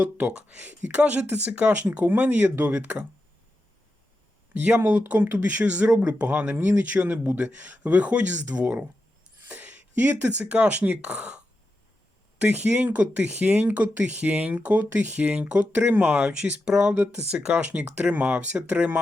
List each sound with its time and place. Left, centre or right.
0.0 s speech: right
4.5 s speech: right